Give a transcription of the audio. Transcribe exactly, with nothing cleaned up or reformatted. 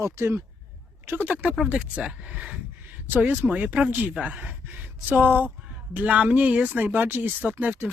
O tym, czego tak naprawdę chcę, co jest moje prawdziwe, co dla mnie jest najbardziej istotne w tym.